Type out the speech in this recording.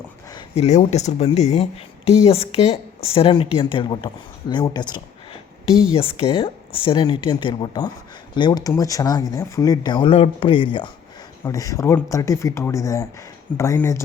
ಈ ಲೇಔಟ್ ಹೆಸರು ಬಂದು TSK serenity ಅಂತ ಹೇಳ್ಬಿಟ್ಟು. ಲೇಔಟ್ ಹೆಸರು TSK serenity ಅಂತ ಹೇಳ್ಬಿಟ್ಟು. ಲೇಔಟ್ ತುಂಬ ಚೆನ್ನಾಗಿದೆ, fully developed area. ನೋಡಿ, road 30 feet road ಇದೆ, ಡ್ರೈನೇಜ್.